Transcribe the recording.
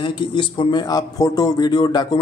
हैं कि इस फ़ोन में आप photo, video, document.